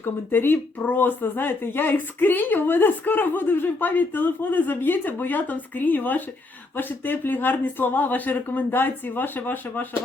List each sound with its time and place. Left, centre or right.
0.0 s speech: left